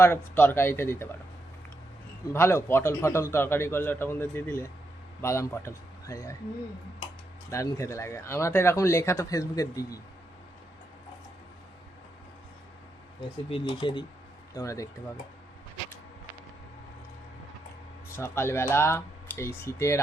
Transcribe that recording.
আর তরকারিতে দিতে পারো, ভালো। পটল ফটল তরকারি করলে ওটার মধ্যে দিয়ে দিলে বাদাম পটল হয়ে যায়, দারুণ খেতে লাগে। আমরা তো এরকম লেখা তো ফেসবুকে দিই, রেসিপি লিখে দিই, তোমরা দেখতে পাবে। সকালবেলা এই শীতের।